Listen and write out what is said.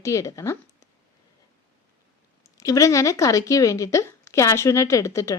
എടുക്കണം. ഇവിടെ ഞാൻ കറിക്ക് വേണ്ടിയിട്ട് കാഷ്യൂനട്ട് എടുത്തിട്ടുണ്ട്.